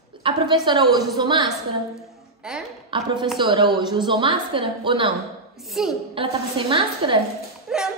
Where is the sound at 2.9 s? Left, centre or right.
Centre.